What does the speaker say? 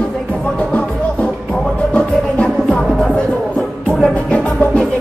Dicen que soy un mafioso, como ellos no tienen, ya tú sabes, está celoso. Un repique mambo que.